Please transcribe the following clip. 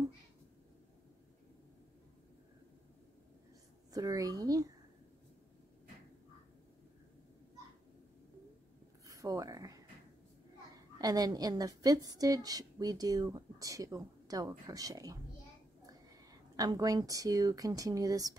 3, 4, and then in the fifth stitch we do 2 double crochet. I'm going to continue this